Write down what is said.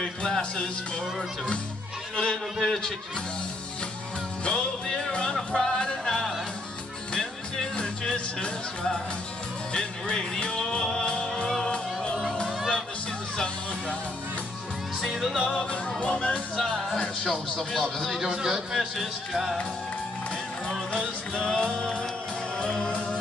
Glasses for two, and a little bit of chicken. Go beer on a Friday night, everything just right. In the radio, love to see the sunrise, see the love in a woman's eyes. Yeah, show him some love. Isn't he doing good? Precious child, and all those love.